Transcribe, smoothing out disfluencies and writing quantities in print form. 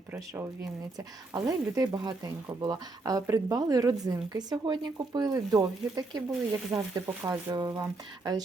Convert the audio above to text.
Пройшов у Вінниці, але людей багатенько було. Придбали родзинки сьогодні, купили, довгі такі були, як завжди показую вам.